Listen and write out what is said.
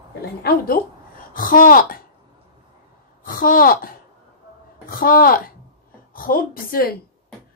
يلا نعاودو. خاء خاء خاء. خبز.